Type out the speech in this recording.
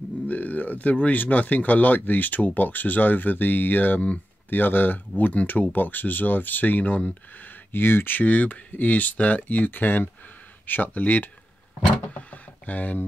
The reason I think I like these toolboxes over the other wooden toolboxes I've seen on YouTube is that you can shut the lid and